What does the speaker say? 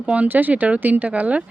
50, এটারও তিনটা কালার।